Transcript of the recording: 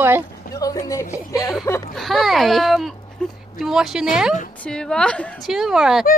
Hi. What's your name? Tuva. Tuva.